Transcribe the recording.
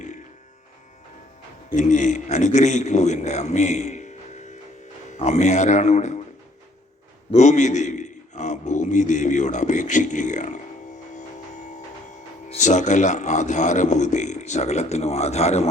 എന്നെ അനുഗ്രഹിക്കൂ എന്റെ അമ്മയെ. അമ്മ ആരാണ് ഇവിടെ? ഭൂമിദേവി. ആ ഭൂമിദേവിയോട് അപേക്ഷിക്കുകയാണ്. സകല ആധാരഭൂതി, സകലത്തിനും ആധാരമായ.